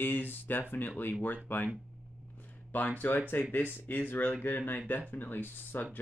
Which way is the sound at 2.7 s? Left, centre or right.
Left.